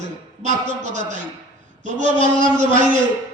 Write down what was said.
বাস্তব কথা তাই। তবুও বললাম যে ভাই রে,